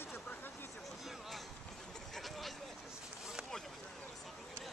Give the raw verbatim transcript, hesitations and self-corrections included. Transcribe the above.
Проходите.